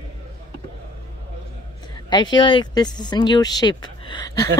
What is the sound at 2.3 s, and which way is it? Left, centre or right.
Speech, centre.